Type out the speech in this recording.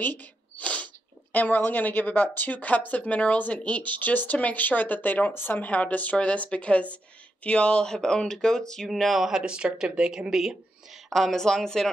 Week. And we're only going to give about 2 cups of minerals in each just to make sure that they don't somehow destroy this, because if you all have owned goats, you know how destructive they can be. As long as they don't